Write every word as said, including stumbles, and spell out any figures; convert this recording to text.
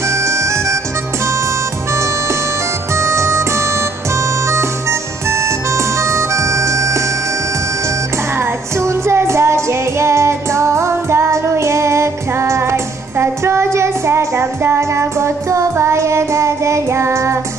Kad sunce zađe jednom danu je kraj, kad prođe sedam dana gotova je nedelja.